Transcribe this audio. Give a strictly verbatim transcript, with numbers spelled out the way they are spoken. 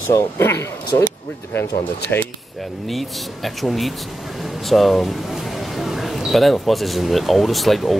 So, so it really depends on the taste and needs, actual needs. So, but then of course it's in the older, slightly.